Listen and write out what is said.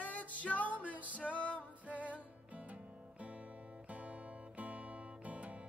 Show me something.